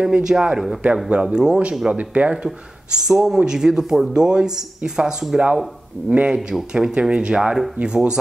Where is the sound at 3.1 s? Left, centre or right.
Centre.